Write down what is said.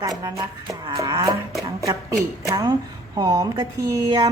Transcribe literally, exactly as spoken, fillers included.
กันแล้วนะคะ ทั้งกะปิทั้งหอมกระเทียม